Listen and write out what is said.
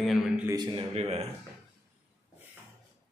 And ventilation everywhere.